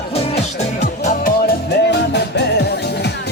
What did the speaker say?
Вишні, а поряд нема тебе.